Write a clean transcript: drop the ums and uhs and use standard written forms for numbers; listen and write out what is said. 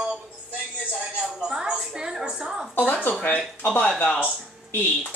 But the thing is, I didn't have enough money to Buy, spin, or solve. Oh, that's okay. I'll buy a vowel. E.